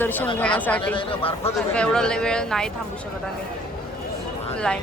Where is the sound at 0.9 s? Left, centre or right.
Centre.